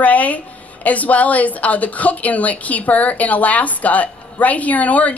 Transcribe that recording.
Ray, as well as the Cook Inletkeeper in Alaska, right here in Oregon.